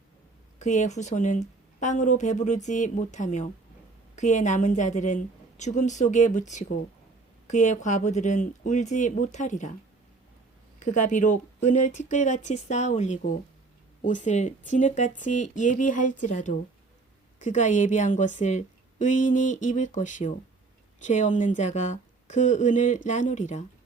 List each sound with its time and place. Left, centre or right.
0.6 s a woman's voice: left
10.8 s a woman's voice: left